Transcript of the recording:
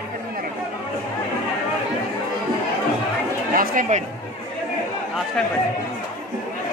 Last time పోయింది. Last time పోయింది.